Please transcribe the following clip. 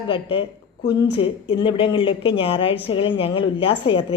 ഘട്ട്, കുഞ്ച് എന്നിവിടങ്ങളിലൊക്കെ ഞായറാഴ്ചകളിൽ ഞങ്ങൾ ഉല്ലാസയാത്ര.